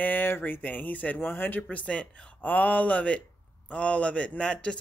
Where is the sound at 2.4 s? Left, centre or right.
Left.